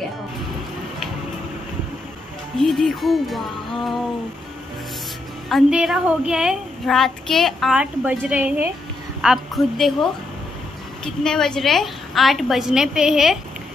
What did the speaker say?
ये देखो, वाह, अंधेरा हो गया है। रात के 8 बज रहे हैं। आप खुद देखो कितने बज रहे हैं, 8 बजने पे है।